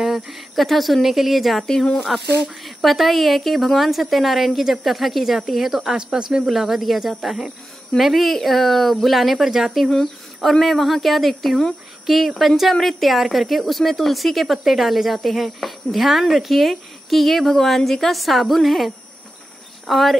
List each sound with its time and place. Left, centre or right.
0.0 s a sound: centre
0.6 s speech: centre
6.1 s speech: right
6.5 s speech: centre